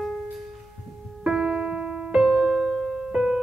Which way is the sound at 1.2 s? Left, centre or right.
Centre.